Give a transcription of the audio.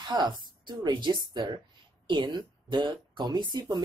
Have to register in the Komisi.